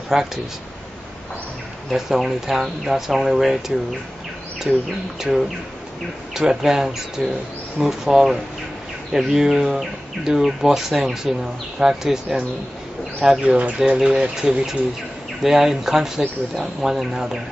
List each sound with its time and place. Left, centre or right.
0.1 s speech: centre
1.9 s speech: centre
6.3 s speech: centre
13.5 s speech: right
14.3 s speech: centre